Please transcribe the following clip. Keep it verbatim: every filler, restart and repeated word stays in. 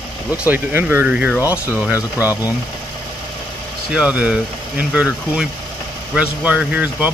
It looks like the inverter here also has a problem. See how the inverter cooling reservoir here is bubbling?